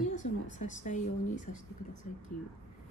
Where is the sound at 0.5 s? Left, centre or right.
Left.